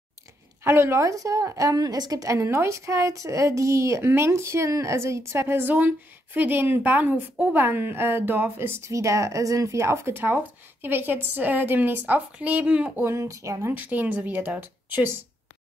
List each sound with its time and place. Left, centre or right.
0.7 s a woman's voice: right; by 13.0 s centre
13.0 s a woman's voice: right
13.7 s speech: right